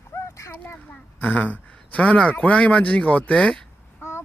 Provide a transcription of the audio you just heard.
코 다나봐. 아하. 서연아, 고양이 만지니까 어때? 어.